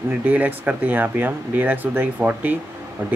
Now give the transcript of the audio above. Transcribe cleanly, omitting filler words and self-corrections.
Del x करते हैं यहाँ पे हम, डेल एक्स हो जाएगी 40 और।